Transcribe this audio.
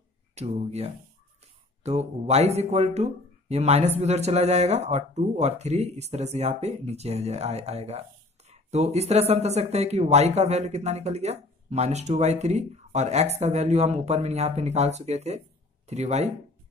2 हो गया। तो y is equal to ये माइनस भी उधर चला जाएगा और 2 और 3 इस तरह से यहाँ पे नीचे आएगा। तो इस तरह से हम कह सकते हैं कि y का वैल्यू कितना निकल गया -2/3 और x का वैल्यू हम ऊपर में यहाँ पे निकाल चुके थे 3 बाई।